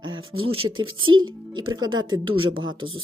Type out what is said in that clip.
влучити в ціль і прикладати дуже багато зусиль.